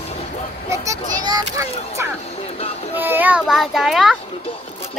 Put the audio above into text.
근데 지금 판창이에요, 맞아요?